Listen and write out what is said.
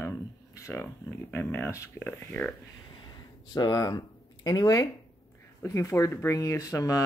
So let me get my mask here. So anyway, looking forward to bringing you some